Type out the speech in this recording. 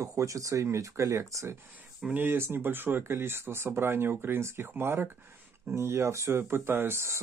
Хочется иметь в коллекции. У меня есть небольшое количество собрания украинских марок. Я все пытаюсь.